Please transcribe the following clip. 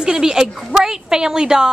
Is going to be a great family dog.